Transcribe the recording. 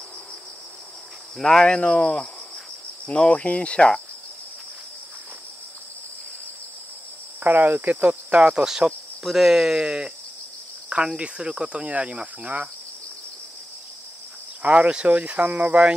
苗の納品者から受け取った後、ショップで管理することになりますが、R 商事さんの場合。